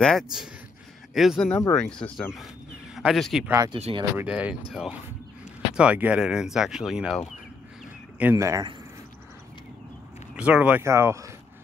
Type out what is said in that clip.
That is the numbering system. I just keep practicing it every day until I get it and it's actually, you know, in there. Sort of like how